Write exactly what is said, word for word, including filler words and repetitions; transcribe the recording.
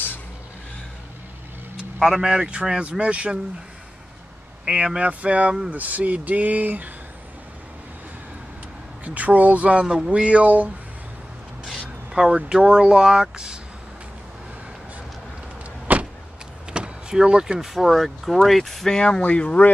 Automatic transmission, A M F M, the C D, controls on the wheel, power door locks. If you're looking for a great family rig,